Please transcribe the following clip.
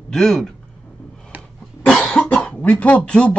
Dude, we pulled two.